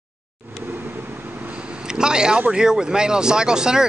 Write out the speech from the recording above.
Hi, Albert here with Mainland Cycle Center.